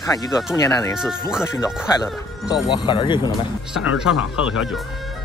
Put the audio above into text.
看一个中年男人是如何寻找快乐的。找我喝点酒，兄弟们，三轮车上喝个小酒。